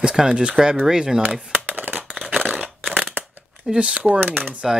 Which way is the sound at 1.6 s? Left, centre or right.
Right.